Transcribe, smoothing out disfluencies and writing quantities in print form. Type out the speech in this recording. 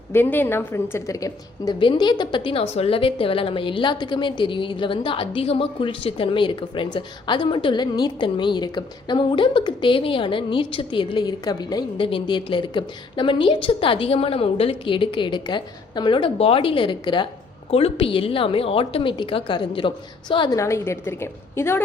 வெந்தயம் தான் ஃப்ரெண்ட்ஸ் எடுத்திருக்கேன். இந்த வெந்தயத்தை பற்றி நான் சொல்லவே தேவையில்ல, நம்ம எல்லாத்துக்குமே தெரியும். இதில் வந்து அதிகமாக குளிர்ச்சித்தன்மை இருக்குது ஃப்ரெண்ட்ஸ். அது மட்டும் இல்லை, நீர்த்தன்மை இருக்குது. நம்ம உடம்புக்கு தேவையான நீர்ச்சத்து எதில் இருக்குது அப்படின்னா இந்த வெந்தயத்தில் இருக்குது. நம்ம நீர்ச்சத்து அதிகமாக நம்ம உடலுக்கு எடுக்க எடுக்க நம்மளோட பாடியில் இருக்கிற கொழுப்பு எல்லாமே ஆட்டோமேட்டிக்காக கரைஞ்சிரும். ஸோ அதனால் இதை எடுத்திருக்கேன். இதோட